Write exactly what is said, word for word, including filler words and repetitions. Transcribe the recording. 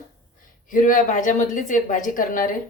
हिरव्या भाज्यामधलीच एक भाजी करणार आहे.